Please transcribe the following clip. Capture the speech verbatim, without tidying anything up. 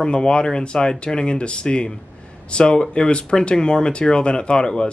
From the water inside turning into steam. So it was printing more material than it thought it was.